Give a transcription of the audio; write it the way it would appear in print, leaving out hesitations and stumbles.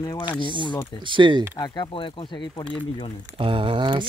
De guaraní, un lote. Sí. Acá podés conseguir por 10 millones. Ah.